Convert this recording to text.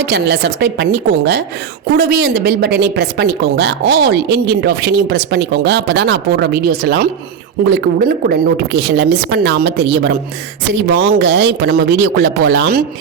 சேனலை சப்ஸ்கிரைப் பண்ணிக்கோங்க. கூடவே அந்த பெல் பட்டனை ப்ரெஸ் பண்ணிக்கோங்க. ஆல் என்கின்ற ஆப்ஷனையும் ப்ரெஸ் பண்ணிக்கோங்க. அப்போ தான் நான் போடுற வீடியோஸ் எல்லாம் உங்களுக்கு உடனுக்குடன் நோட்டிஃபிகேஷனில் மிஸ் பண்ணாமல் தெரிய வரும். சரி வாங்க, இப்போ நம்ம வீடியோக்குள்ளே போகலாம்.